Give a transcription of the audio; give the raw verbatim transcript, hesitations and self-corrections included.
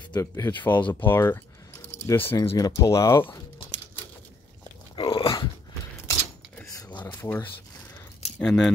If the hitch falls apart, this thing's gonna pull out. Ugh. It's a lot of force. And then